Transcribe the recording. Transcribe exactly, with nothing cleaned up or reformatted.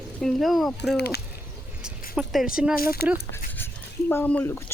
ఇందులో అప్పుడు మాకు తెలిసిన వాళ్ళు ఒకరు మామూలు.